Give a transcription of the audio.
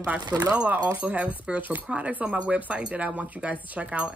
Box below, I also have spiritual products on my website that I want you guys to check out.